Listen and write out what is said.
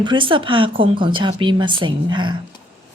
พฤษภาคมของชาวปีมะเส็งค่ะ